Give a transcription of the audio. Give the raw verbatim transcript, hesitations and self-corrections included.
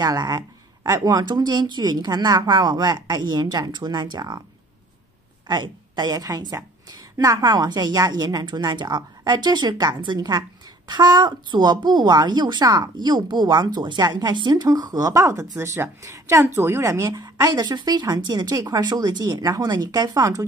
下来，哎，往中间聚，你看捺花往外，哎，延展出捺角，哎，大家看一下，捺花往下压，延展出捺角，哎，这是杆子，你看它左部往右上，右部往左下，你看形成合抱的姿势，这样左右两边挨的是非常近的，这一块收的近，然后呢，你该放出。